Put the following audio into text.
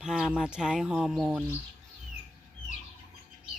พามาใช้ฮอร์โมน